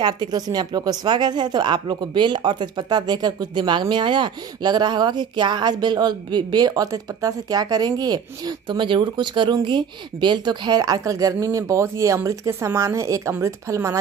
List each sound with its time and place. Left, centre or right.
0.0 s a woman's voice: right